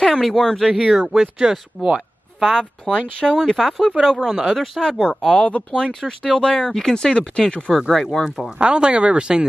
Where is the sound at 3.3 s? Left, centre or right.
Centre.